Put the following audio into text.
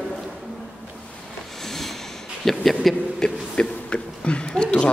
Jep. Vittu.